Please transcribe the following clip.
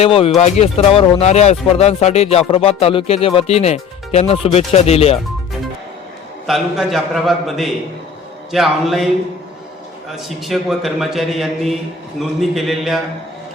व विभागीय स्तरावर होणाऱ्या स्पर्धांसाठी जाफराबाद तालुक्याच्या वतीने त्यांना शुभेच्छा दिल्या. तालुका जाफराबादमध्ये ज्या ऑनलाईन शिक्षक व कर्मचारी यांनी नोंदणी केलेल्या.